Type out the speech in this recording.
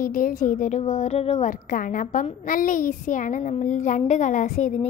രീതിയിൽ ചെയ്തൊരു വേറൊരു വർക്കാണ്. അപ്പം നല്ല ഈസിയാണ്. നമ്മൾ രണ്ട് കളേഴ്സ് ഇതിന്.